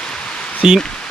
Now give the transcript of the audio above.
Scene.